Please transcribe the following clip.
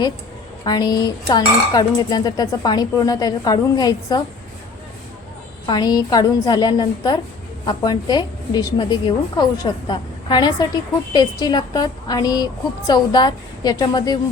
आणि चाळणीत काढून घेतल्यानंतर त्याचं पाणी पूर्ण त्याचं काढून घ्यायचं. पाणी काढून झाल्यानंतर आपण ते डिशमध्ये घेऊन खाऊ शकता. खाण्यासाठी खूप टेस्टी लागतात आणि खूप चवदार. याच्यामध्ये.